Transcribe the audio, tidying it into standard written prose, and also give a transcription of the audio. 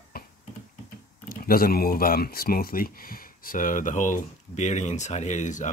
Doesn't move smoothly, so the whole bearing inside here is